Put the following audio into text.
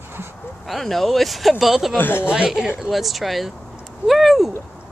I don't know if both of them are light. Here, let's try. Woo!